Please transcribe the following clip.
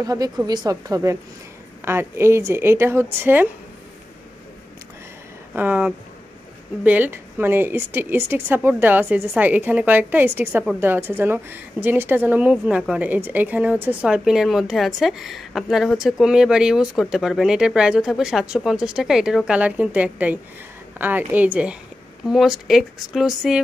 হবে, খুবই সফট হবে। আর এই যে এটা হচ্ছে বেল্ট, মানে স্টিক সাপোর্ট দেওয়া আছে, যে এখানে কয়েকটা স্টিক সাপোর্ট দেওয়া আছে যেন জিনিসটা যেন মুভ না করে। এই যে এখানে হচ্ছে 6 পিনের মধ্যে আছে, আপনারা হচ্ছে কমিয়ে বাড়িয়ে ইউজ করতে পারবেন। এটার প্রাইসও থাকবে 750 টাকা। এটারও কালার কিন্তু একটাই। আর এই যে মোস্ট এক্সক্লুসিভ।